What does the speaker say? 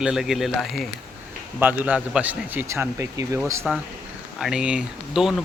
गेलेलं आहे. बाजूलाच बसण्याची छानपैकी व्यवस्था आणि दोन.